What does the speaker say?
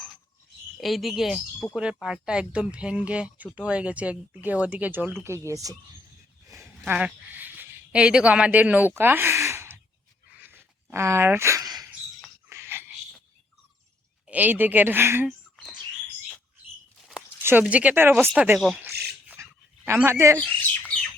এইদিকে পুকুরের পাড়টা একদম ভেঙে ছোটো হয়ে গেছে, একদিকে ওদিকে জল ঢুকে গিয়েছে। আর এই দেখো আমাদের নৌকা, আর এই দিকের সবজি ক্ষেতের অবস্থা দেখো আমাদের।